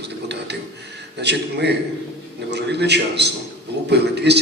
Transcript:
З депутатів. Значить, ми не пожаліли часу, влупили 200.